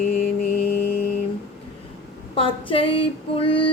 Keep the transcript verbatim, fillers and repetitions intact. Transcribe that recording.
பச்சை புல்.